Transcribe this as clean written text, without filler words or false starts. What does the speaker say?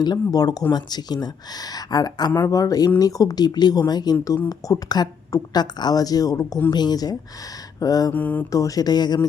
নিলাম বর ঘুমাচ্ছে কি না। আর আমার বর এমনি খুব ডিপলি ঘুমায়, কিন্তু খুটখাট টুকটাক আওয়াজে ওর ঘুম ভেঙে যায়। তো সেটাই আগে আমি।